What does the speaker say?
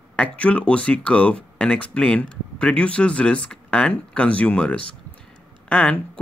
Actual OC curve and explain producer's risk and consumer risk. And